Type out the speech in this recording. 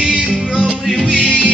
عمري.